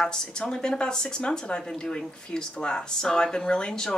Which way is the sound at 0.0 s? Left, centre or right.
Centre.